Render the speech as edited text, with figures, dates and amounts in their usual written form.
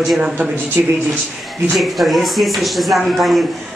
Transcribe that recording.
Podzielam, to będziecie wiedzieć, gdzie kto jest. Jest jeszcze z nami pani